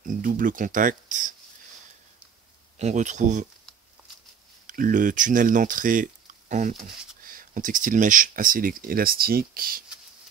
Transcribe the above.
Double contact. On retrouve le tunnel d'entrée en textile mesh assez élastique.